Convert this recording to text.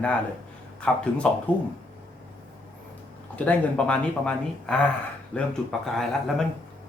เลย ขับถึง2 ทุ่ม จะได้เงินประมาณนี้ประมาณนี้ เริ่มจุดประกายแล้ว แล้วมัน